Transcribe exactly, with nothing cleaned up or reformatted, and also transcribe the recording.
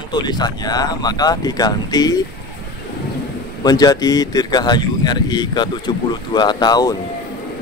Tulisannya, maka diganti menjadi Dirgahayu R I ke tujuh puluh dua tahun.